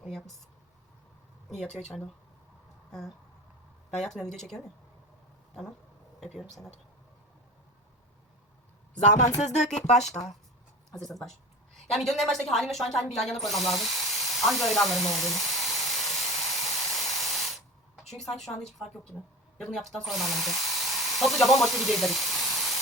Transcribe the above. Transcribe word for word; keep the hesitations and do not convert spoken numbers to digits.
İyi yapmışsın. İyi yatıyor içeride o. Ha. Ben yatmıyorum, video çekiyorum ya. Tamam. Öpüyorum seni, hadi. Zamansızlık ilk başta. Hazırsanız baş. Yani videonun en baştaki halimle şu anki halimi bir yan yana koymam lazım. Anca öyle anlarım ne olduğunu. Çünkü sanki şu anda hiçbir fark yok gibi. Ve bunu yaptıktan sonra da anlamayacağım. Topluca bomboş bir video izledik.